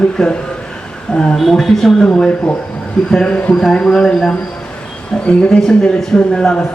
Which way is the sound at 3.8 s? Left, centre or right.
Centre.